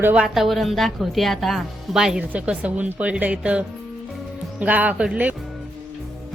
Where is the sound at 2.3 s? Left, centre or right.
Centre.